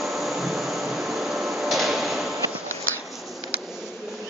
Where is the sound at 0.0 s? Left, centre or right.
Centre.